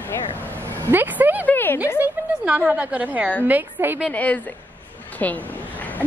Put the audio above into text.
Hair. Nick Saban! Nick Saban does not have that good of hair. Nick Saban is king.